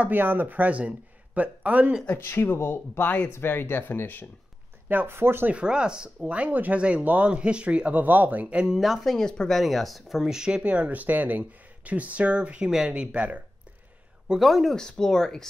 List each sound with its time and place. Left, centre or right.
0.0 s speech: right
2.1 s speech: left
4.8 s speech: right
5.5 s speech: centre
8.6 s speech: centre
10.2 s speech: centre
10.6 s speech: right
14.4 s speech: centre
14.8 s speech: centre